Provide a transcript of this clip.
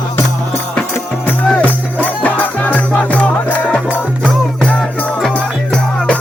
না? ও বাগান বাসরে বন্ধু কেন আইলা?